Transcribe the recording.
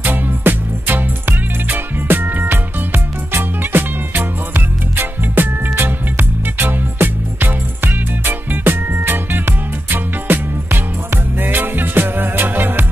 Mother Nature.